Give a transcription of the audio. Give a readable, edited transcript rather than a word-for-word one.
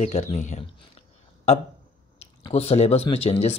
करनी है। अब कुछ सिलेबस में चेंजेस।